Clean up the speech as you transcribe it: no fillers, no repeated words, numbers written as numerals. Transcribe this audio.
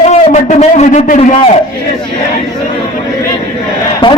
மட்டுமே விதித்திடுக.